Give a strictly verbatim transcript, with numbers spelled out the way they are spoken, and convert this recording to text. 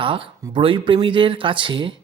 বইপ্রেমীদের কাছে।